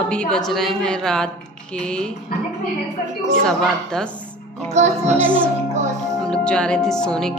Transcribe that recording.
अभी बज रहे हैं रात के 10:15 और बस हम लोग जा रहे थे सोने।